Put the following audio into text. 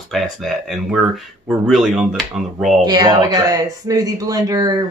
Past that, and we're really on the raw. Yeah, we got a smoothie blender.